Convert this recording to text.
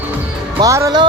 ಬಾರಲೋ.